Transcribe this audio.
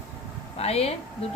পায়ে দুটো।